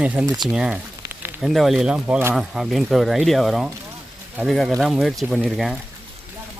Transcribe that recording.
சந்திச்சிங்க, எந்த வழியெல்லாம் போகலாம் அப்படின்ற ஒரு ஐடியா வரும். அதுக்காக தான் முயற்சி பண்ணியிருக்கேன்.